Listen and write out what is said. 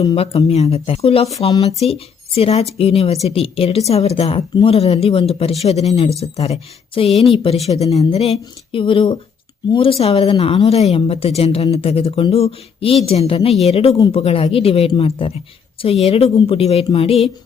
ತುಂಬ ಕಮ್ಮಿ ಆಗುತ್ತೆ. School of pharmacy, Siraj university 2013ರಲ್ಲಿ ಒಂದು ಪರಿಶೋಧನೆ ನಡೆಸುತ್ತಾರೆ. ಸೊ ಏನು ಈ ಪರಿಶೋಧನೆ ಅಂದರೆ, ಇವರು 3480 ಜನರನ್ನು ತೆಗೆದುಕೊಂಡು ಈ ಜನರನ್ನು ಎರಡು ಗುಂಪುಗಳಾಗಿ ಡಿವೈಡ್ ಮಾಡ್ತಾರೆ. ಸೊ ಎರಡು ಗುಂಪು ಡಿವೈಡ್ ಮಾಡಿ.